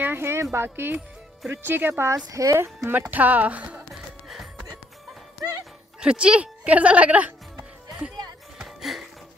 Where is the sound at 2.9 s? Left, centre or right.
Right.